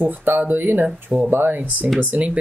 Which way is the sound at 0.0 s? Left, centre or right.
Right.